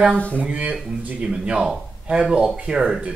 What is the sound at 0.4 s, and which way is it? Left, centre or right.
Speech, right.